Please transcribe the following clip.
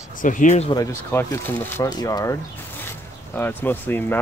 So here's what I just collected from the front yard. It's mostly